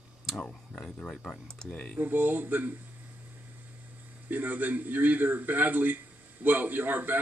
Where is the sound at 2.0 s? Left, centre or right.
Right.